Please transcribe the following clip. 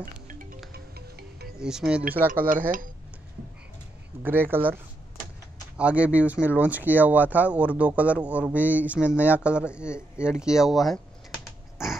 इसमें दूसरा कलर है ग्रे कलर। आगे भी उसमें लॉन्च किया हुआ था और दो कलर और भी इसमें नया कलर ऐड किया हुआ है।